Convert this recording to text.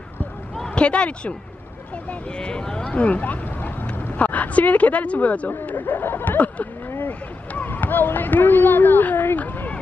개다리 춤. 응. 지민이 개다리 춤 보여줘. 우리 거기 가자.